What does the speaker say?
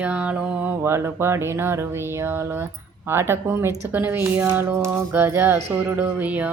ఉయ్యాలో వాళ్ళు పాడినారు ఉయ్యాలో, ఆటకు మెచ్చుకుని ఉయ్యాలో గజాసురుడు.